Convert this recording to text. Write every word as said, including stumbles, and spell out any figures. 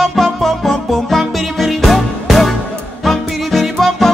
Pom pom pom pom pom pam biri biri pom pam biri biri pom pom.